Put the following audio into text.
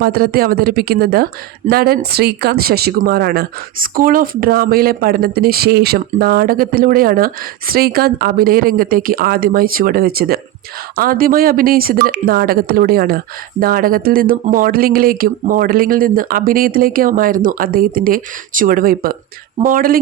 പാത്രത്തെ അവതരിപ്പിക്കുന്നത് നടൻ Srikanth ശശികുമാറാണ്. School of ഡ്രാമയിലെ പഠനത്തിന് ശേഷം നാടകത്തിലൂടെയാണ് ശ്രീകാന്ത് അഭിനയ രംഗത്തേക്ക് ആദ്യമായി ചുവടുവെച്ചത്. ആദ്യമായി അഭിനയിച്ചത് നാടകത്തിലൂടെയാണ്. നാടകത്തിൽ നിന്നും മോഡലിംഗിലേക്കും മോഡലിംഗിൽ നിന്ന് അഭിനയത്തിലേക്കുമായിരുന്നു അദ്ദേഹത്തിന്റെ ചുവടുവയ്പ്. മോഡലിംഗ്.